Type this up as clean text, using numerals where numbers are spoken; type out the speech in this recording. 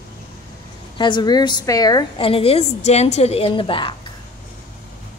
Has a rear spare, and it is dented in the back.